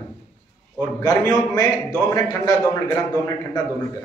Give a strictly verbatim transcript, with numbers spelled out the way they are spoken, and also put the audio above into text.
और गर्मियों में दो मिनट ठंडा, दो मिनट गर्म, दो मिनट ठंडा, दो मिनट गर्म।